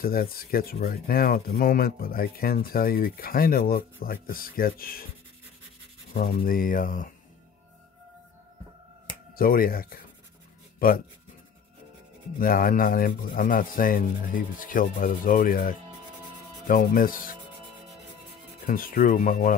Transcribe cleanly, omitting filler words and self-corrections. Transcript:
To that sketch right now at the moment, but I can tell you it kind of looked like the sketch from the Zodiac. But now I'm not saying that he was killed by the Zodiac. Don't misconstrue what